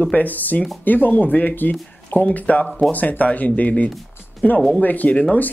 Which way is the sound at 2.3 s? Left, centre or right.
Left.